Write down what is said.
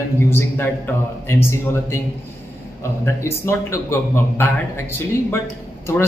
Using that M-Seal वाला thing, that it's not bad actually, but थोड़ा.